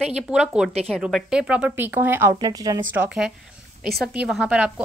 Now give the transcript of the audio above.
हैं। ये पूरा कोट देखें, रुबट्टे प्रॉपर पीको हैं, outlet return stock है। इस वक्त ये वहाँ पर आपको।